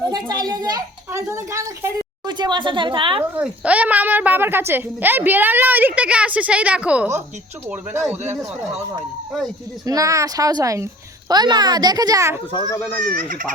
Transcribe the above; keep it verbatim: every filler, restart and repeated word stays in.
ওই যে মামার বাবার কাছে। এই বেড়াল না ওই দিক থেকে আসছে, সেই দেখো। কিচ্ছু করবে না, ওদের এখন অত সাহস হয়নি। না, সাহস হয়নি। ওই মা দেখে যা। অত সাহস হবে না যে এসে।